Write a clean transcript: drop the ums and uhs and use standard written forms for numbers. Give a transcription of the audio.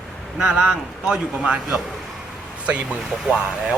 หน้าล่างก็อยู่ประมาณเกือบ 40,000 กว่าๆแล้ว